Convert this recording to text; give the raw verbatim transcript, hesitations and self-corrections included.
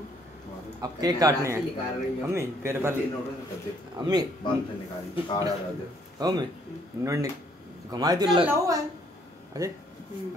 अब केक काटने हैं अम्मी, फिर पर अम्मी अम्मी नोट घुमाई तो लग अरे।